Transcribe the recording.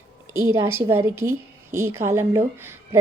ఈ రాశి వారికి ఈ కాలంలో.